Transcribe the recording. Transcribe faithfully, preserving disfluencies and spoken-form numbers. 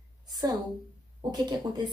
São. O que que aconteceu?